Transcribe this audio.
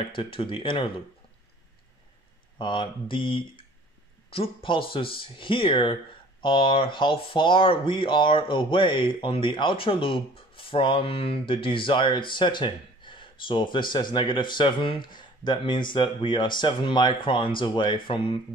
To the inner loop. The droop pulses here are how far we are away on the outer loop from the desired setting. So if this says -7, that means that we are 7 microns away from